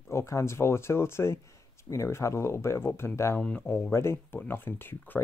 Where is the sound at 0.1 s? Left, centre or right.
Left.